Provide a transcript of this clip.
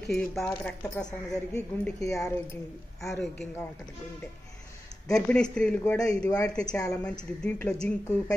బాగా రక్త ప్రసరణ జరిగి గుండెకి ఆరోగ్యంగా ఉంటుంది గుండె. గర్భిణీ స్త్రీలు కూడా ఇది వాడితే చాలా మంచిది. దీంట్లో జింకు.